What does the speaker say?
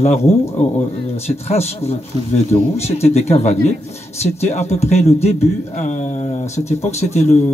La roue, ces traces qu'on a trouvées de roues, c'était des cavaliers. C'était à peu près le début, à cette époque, c'était le